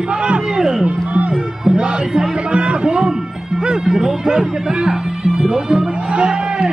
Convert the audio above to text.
រៀលរកស័យរបស់ណាភូមិជ្រុងចូលកតាជ្រុងចូល។